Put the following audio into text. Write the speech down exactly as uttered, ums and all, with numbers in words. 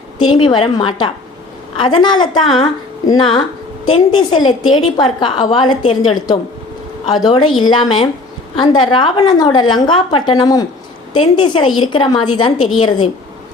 திரும்பி வர மாட்டா. அதனால தான் நான் தென் திசையில் தேடி பார்க்க அவளை தேர்ந்தெடுத்தோம். அதோடு இல்லாமல் அந்த ராவணனோட லங்கா பட்டணமும் தென் திசையில் இருக்கிற மாதிரி தான் தெரியறது.